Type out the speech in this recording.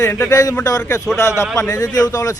Entertainment వరకే చూడాలి తప్ప నిజ జీవితంలో.